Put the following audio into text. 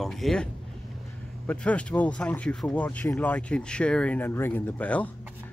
Here. But first of all, thank you for watching, liking, sharing and ringing the bell.